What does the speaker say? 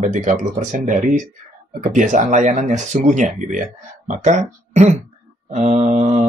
30% dari kebiasaan layanan yang sesungguhnya gitu ya. Maka